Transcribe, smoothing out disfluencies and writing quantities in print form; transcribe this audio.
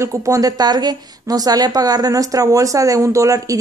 El cupón de Target nos sale a pagar de nuestra bolsa de $1.